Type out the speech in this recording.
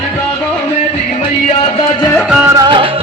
गावो मेरी मैया दा जयकारा।